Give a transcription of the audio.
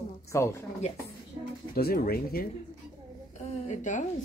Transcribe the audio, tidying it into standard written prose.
Cold. Yes. Does it rain here? It does.